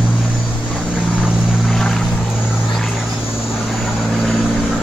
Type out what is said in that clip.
(no speech)